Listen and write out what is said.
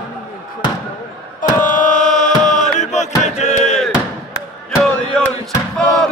Oh, Hypocrite, you're the only chick for.